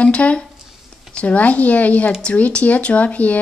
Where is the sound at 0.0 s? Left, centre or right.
Left.